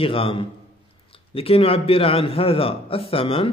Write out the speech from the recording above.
درهم. لكي نعبر عن هذا الثمن.